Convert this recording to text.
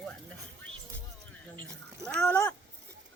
มาเอารถ